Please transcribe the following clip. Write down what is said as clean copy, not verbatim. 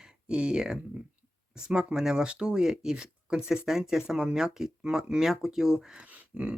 І смак мене влаштовує, і консистенція сама м'якоть його.